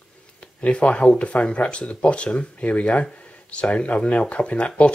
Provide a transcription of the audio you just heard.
And if I hold the phone perhaps at the bottom, here we go. So I'm now cupping that bottom.